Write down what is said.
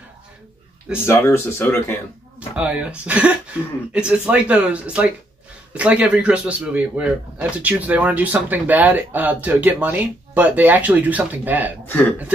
His daughter is a soda can. Ah, yes. It's like those. It's like every Christmas movie where I have to choose they want to do something bad to get money, but they actually do something bad.